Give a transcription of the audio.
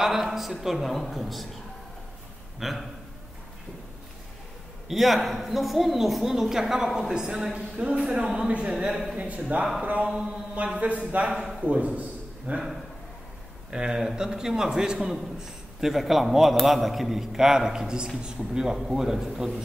Se tornar um câncer, né? E no fundo, no fundo, o que acaba acontecendo é que câncer é um nome genérico que a gente dá para uma diversidade de coisas, né? Tanto que uma vez, quando teve aquela moda lá daquele cara que disse que descobriu a cura de todos